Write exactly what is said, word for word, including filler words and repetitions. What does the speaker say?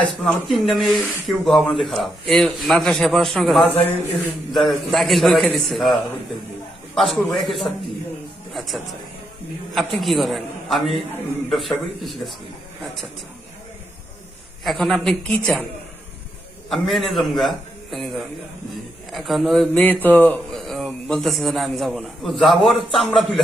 আজ পর্যন্ত আমার তিনটা মেয়ে কেউ ভাবনা যে খারাপ। এ মাদ্রাসায় পড়াশোনা করে? মাঝারি দাখিল পরীক্ষা দিছে? হ্যাঁ, পরীক্ষা দিছে। পাশ করবো, একের ছাত্রী। আচ্ছা আচ্ছা, আপনি কি করেন? আমি ব্যবসা করি, কৃষি কাজ করি। আচ্ছা আচ্ছা, এখন আপনি কি চান? আমি মেয়ে নিয়ে যাবো গা। জি। এখন ওই মেয়ে তো আহ, বলতেছে যে না, আমি যাব না। ও যাবর চামড়া তুলে।